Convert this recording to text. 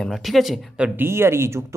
আমরা, ঠিক আছে? তো ডি আর ই যুক্ত।